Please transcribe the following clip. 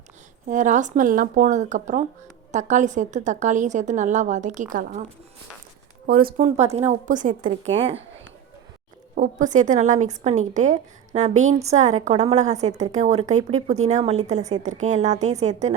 ராஸ்மெல்லாம் போனதுக்கப்புறம் தக்காளியும் சேர்த்து நல்லா வதக்கிக்கலாம். ஒரு ஸ்பூன் பார்த்திங்கன்னா உப்பு சேர்த்துருக்கேன். உப்பு சேர்த்து நல்லா மிக்ஸ் பண்ணிக்கிட்டு நான் பீன்ஸு அரை குடமிளகா சேர்த்துருக்கேன். ஒரு கைப்பிடி புதினா மல்லித்தழை சேர்த்துருக்கேன். எல்லாத்தையும் சேர்த்து.